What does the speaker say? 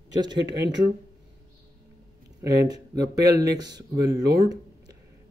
Just hit enter and the Palen1x will load.